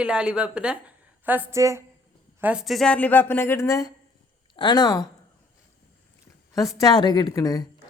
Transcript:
ലാലിപാപ്പനെ first Charlie പാപ്പനെ കിടുന്നത് ആണോ? First ആരാ കിടക്കണത്?